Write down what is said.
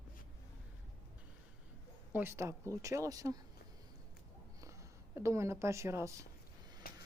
Ось так вийшло. Я думаю, на перший раз.